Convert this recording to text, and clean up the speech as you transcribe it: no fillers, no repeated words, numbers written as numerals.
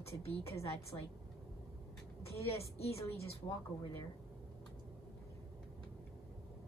To B because that's like, you can just easily just walk over there.